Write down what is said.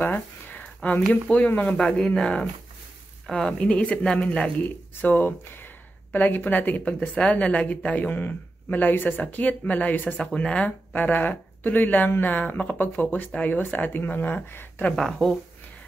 Yun po yung mga bagay na iniisip namin lagi. So, palagi po natin ipagdasal na lagi tayong malayo sa sakit, malayo sa sakuna, para tuloy lang na makapag-focus tayo sa ating mga trabaho.